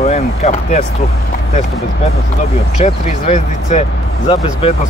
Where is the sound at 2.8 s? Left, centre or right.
Left.